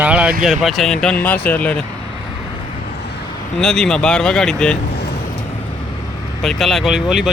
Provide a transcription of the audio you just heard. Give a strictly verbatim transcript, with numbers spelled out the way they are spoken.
સાડા અગિયાર પાછા અહીંયા ટર્ન મારશે એટલે નદીમાં બહાર વગાડી દે. પછી કલાક ઓલી ઓલી બાજુ.